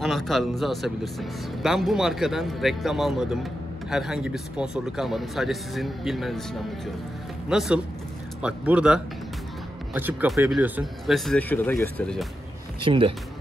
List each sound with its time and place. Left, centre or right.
0.0 s speech: centre
7.4 s speech: centre
12.8 s speech: centre